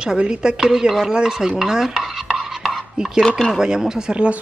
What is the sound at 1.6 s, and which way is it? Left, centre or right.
Stir, centre.